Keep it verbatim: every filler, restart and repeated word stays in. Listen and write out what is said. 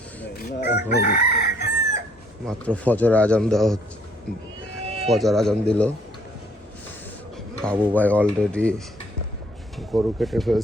এখন মাত্র ফজর আজান দেওয়া হচ্ছে, ফজর আজান দিল। বাবু ভাই অলরেডি গরু কেটে ফেলছে।